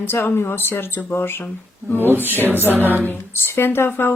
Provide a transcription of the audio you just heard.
O miłosierdziu Bożym. Módl się za nami. Święta.